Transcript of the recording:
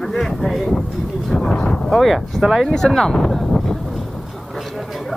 Oh ya, setelah ini senam.